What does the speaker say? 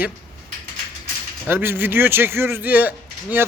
Yani biz video çekiyoruz diye niye